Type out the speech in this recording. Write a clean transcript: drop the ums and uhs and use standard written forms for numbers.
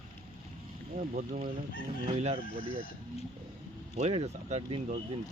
হ্যাঁ, ভদ্রমহিলা, কোনো মহিলার বডি আছে, হয়ে গেছে 7-8 দিন 10 দিন।